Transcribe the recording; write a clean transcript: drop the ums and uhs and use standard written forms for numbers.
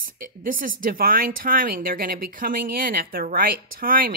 This is divine timing. They're going to be coming in at the right timing.